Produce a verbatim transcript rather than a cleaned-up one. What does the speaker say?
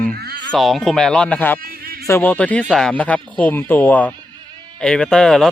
สอง คุม aileron นะครับ servo ตัวที่ สาม นะครับ คุมตัว elevator แล้ว